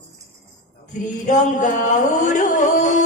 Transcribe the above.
ত্রিরঙ্গা উড়ু।